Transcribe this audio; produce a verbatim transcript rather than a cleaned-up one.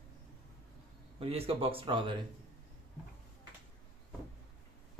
और ये इसका बॉक्स ट्राउज़र है।